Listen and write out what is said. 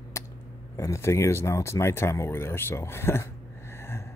And the thing is, now it's nighttime over there, so.